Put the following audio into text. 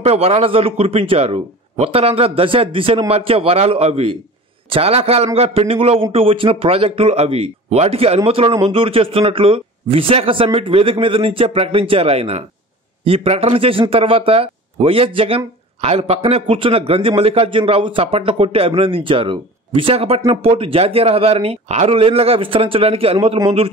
వరాల జల్లు కురిపించారు. ఉత్తరాంధ్ర దశ దిశను మార్చే వరాలు అవి. చాలా కాలంగా పెండింగ్లో ఉంటూ వచ్చిన ప్రాజెక్టులు అవి. వాటికి అనుమతులను మంజూరు చేస్తున్నట్లు విశాఖ సమ్మిట్ వేదిక మీద నుంచే ప్రకటించారు ఆయన. ఈ ప్రకటన చేసిన తర్వాత వైఎస్ జగన్, ఆయన పక్కనే కూర్చున్న గ్రంథి మల్లికార్జునరావు చప్పట్లు కొట్టి అభినందించారు. విశాఖపట్నం పోర్టు జాతీయ రహదారిని 6 లేన్లుగా విస్తరించడానికి అనుమతులు మంజూరు.